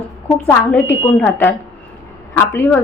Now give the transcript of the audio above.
खूप चांगले टिकून राहतात. आपली.